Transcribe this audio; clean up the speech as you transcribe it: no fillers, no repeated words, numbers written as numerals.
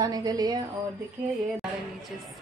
आने के लिए। और देखिए ये नीचे।